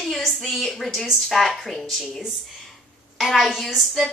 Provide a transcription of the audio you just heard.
I used the reduced fat cream cheese, and I used the